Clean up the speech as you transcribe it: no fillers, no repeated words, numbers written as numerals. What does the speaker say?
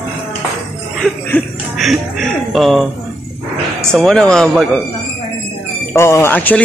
Oh. So mo na mga bago. Oo, actually.